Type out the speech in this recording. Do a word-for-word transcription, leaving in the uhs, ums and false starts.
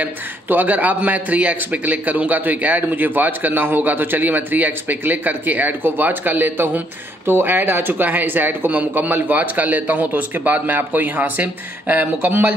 तो अगर अब मैं थ्री एक्स पे क्लिक करूंगा तो एक ऐड मुझे वॉच करना होगा। तो चलिए मैं थ्री एक्स पे क्लिक करके ऐड को वॉच कर लेता हूं। तो ऐड आ चुका है, इस ऐड को मैं मुकम्मल वॉच कर लेता हूं। तो उसके बाद मैं आपको यहां से मुकम्मल।